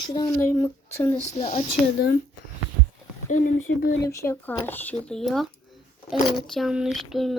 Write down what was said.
Şuradan da mıknatısla açalım. Önümüzü böyle bir şey karşılıyor. Evet, yanlış duymadım.